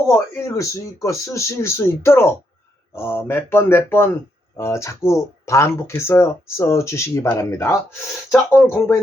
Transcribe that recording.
읽을 수 있고 쓰실 수 있도록 몇 번 몇 번 자꾸 반복해서 써주시기 바랍니다. 자, 오늘 공부했.